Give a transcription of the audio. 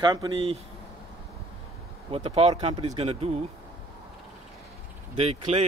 What the power company is going to do, they claim.